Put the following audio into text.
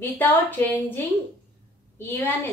Without changing even a